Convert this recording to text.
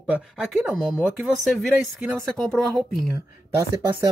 Aqui não, meu amor. Aqui você vira a esquina, você compra uma roupinha, tá? Você parcela.